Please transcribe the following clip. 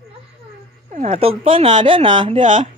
Natugpa na, diyan na, diya.